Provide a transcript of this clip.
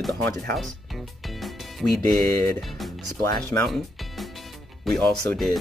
The haunted house. We did Splash Mountain. We also did